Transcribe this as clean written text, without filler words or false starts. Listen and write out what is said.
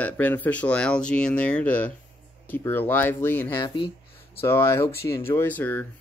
That beneficial algae in there to keep her lively and happy. So I hope she enjoys her.